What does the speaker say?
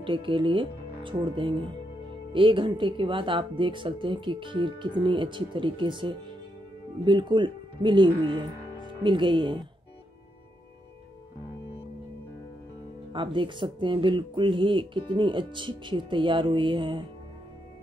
घंटे के लिए छोड़ देंगे। 1 घंटे के बाद आप देख सकते हैं कि खीर कितनी अच्छी तरीके से बिल्कुल मिली हुई है, मिल गई है। आप देख सकते हैं बिल्कुल ही कितनी अच्छी खीर तैयार हुई है।